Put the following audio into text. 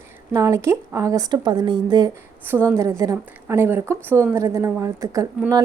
நாளைக்கு ஆகஸ்ட் 15 சுதந்திர தினம். அனைவருக்கும் சுதந்திர தின வாழ்த்துக்கள். முன்னாள்.